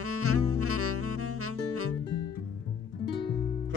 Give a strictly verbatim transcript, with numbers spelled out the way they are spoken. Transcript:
(no speech)